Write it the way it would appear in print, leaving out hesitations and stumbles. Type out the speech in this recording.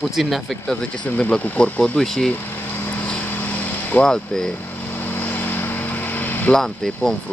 Puțin ne afectează ce se întâmplă cu corcodușii, cu alte plante, pom.